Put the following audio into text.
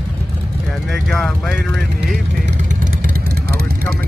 And they got later in the evening, I was coming